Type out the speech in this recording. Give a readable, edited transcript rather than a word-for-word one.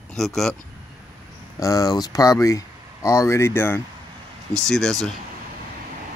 Hookup. Was probably already done. You see there's a